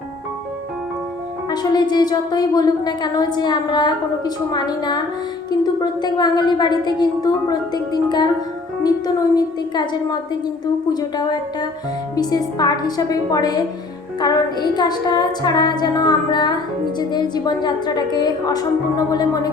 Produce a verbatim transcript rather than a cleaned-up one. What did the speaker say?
আসলে যে যতই বলুক না কেন যে আমরা কোনো কিছু মানি না, কিন্তু প্রত্যেক বাঙালি বাড়িতে কিন্তু প্রত্যেক দিনকার নিত্য নৈমিত্তিক কাজের মধ্যে কিন্তু পুজোটাও একটা বিশেষ পার্ট হিসাবে পড়ে। কারণ এই কাজটা ছাড়া যেন আমরা নিজেদের জীবনযাত্রাটাকে অসম্পূর্ণ বলে মনে।